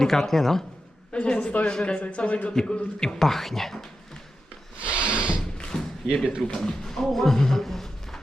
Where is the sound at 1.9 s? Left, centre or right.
Left.